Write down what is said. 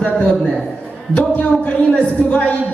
Сказати одне. Доки Україна співає.